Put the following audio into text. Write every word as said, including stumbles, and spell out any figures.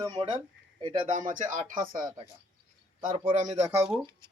Model, এটা দাম আছে আঠাশ হাজার টাকা। তারপরে আমি দেখাবো।